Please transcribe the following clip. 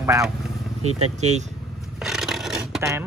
Bao Hitachi 8.